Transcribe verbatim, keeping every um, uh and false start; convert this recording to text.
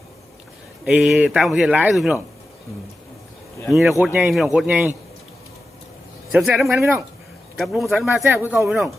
ไอ้ต่างประเทศหลายสุดพี่น้อง นี่นะโคตรใหญ่พี่น้องโคตรใหญ่ แซ่บๆน้ำกันพี่น้อง กับลุงสันมาแซ่บคือเก่าพี่น้อง